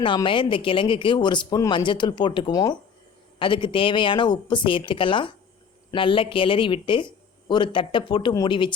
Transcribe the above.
நாம் இந்த கிழங்குக்கு ஒரு ஸ்பூன் மஞ்சத்தூள் போட்டுக்குவோம். அதுக்கு தேவையான உப்பு சேர்த்துக்கலாம். நல்லா கிளறி விட்டு ஒரு தட்டை போட்டு மூடி வச்சு.